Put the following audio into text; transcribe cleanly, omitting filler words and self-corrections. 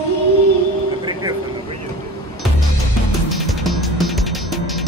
На припев она выйдет.